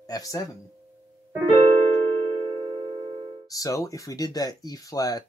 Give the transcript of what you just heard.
F7. So if we did that E flat